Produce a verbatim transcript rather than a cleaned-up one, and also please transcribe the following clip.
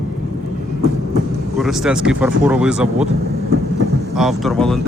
Коростенський фарфоровий завод. Автор Валентин.